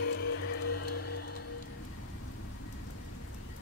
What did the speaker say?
(no speech)